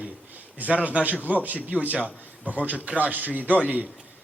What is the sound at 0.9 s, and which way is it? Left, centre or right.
Speech, right.